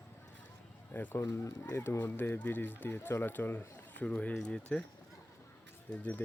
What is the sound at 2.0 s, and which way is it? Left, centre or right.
Speech, left.